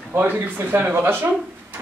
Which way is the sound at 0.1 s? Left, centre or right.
Right.